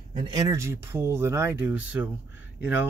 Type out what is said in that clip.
and energy pool than I do. So, you know,